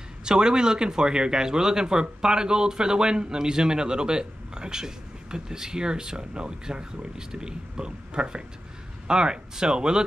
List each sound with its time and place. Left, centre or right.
0.2 s speech: centre